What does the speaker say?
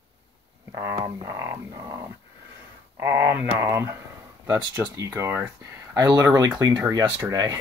Nom nom nom. Om nom. That's just EcoEarth. I literally cleaned her yesterday.